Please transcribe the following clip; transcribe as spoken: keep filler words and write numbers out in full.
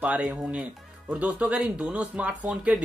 पा रहे होंगे। और दोस्तों अगर इन दोनों स्मार्टफोन के